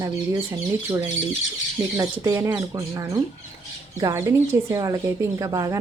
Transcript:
నా వీడియోస్ అన్నీ చూడండి, మీకు నచ్చుతాయని అనుకుంటున్నాను. గార్డెనింగ్ చేసే వాళ్ళకైతే ఇంకా బాగా.